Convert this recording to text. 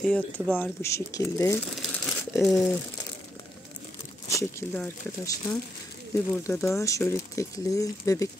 Fiyatı var bu şekilde. Bu şekilde arkadaşlar. Ve burada da şöyle tekli bebek.